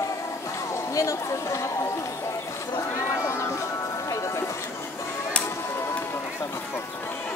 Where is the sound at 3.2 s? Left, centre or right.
Left.